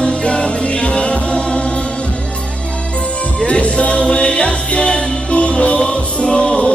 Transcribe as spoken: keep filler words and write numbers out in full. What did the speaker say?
Caminar y esas huellas que en tu rostro.